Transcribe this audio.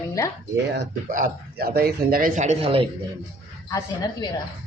हे आता हे संध्याकाळी 6:30ला एकदा येणार. आज येणार की वेगळा?